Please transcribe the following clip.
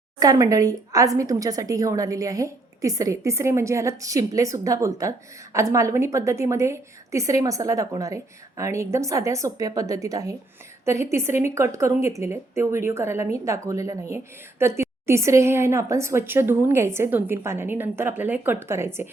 नमस्कार मंडळी, आज मी तुमच्यासाठी घेऊन आलेली आहे तिसरे. तिसरे म्हणजे ह्याला शिंपलेसुद्धा बोलतात. आज मालवणी पद्धतीमध्ये तिसरे मसाला दाखवणार आहे आणि एकदम साध्या सोप्या पद्धतीत आहे. तर हे तिसरे मी कट करून घेतलेले आहेत, ते व्हिडिओ करायला मी दाखवलेलं नाही आहे. तर तिसरे हे आहे ना, आपण स्वच्छ धुवून घ्यायचे 2-3 पाण्याने, नंतर आपल्याला हे कट करायचे.